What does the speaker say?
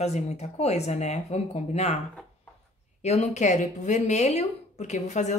Fazer muita coisa, né? Vamos combinar? Eu não quero ir pro vermelho, porque eu vou fazer.